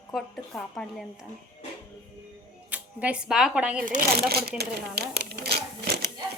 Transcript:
ಕೊಟ್ಟು ಕಾಪಾಡಲಿ ಅಂತ. ಗೈಸ್, ಭಾಳ ಕೊಡಂಗಿಲ್ಲ ರೀ, ಒಂದ ಕೊಡ್ತೀನಿ ರೀ ನಾನು.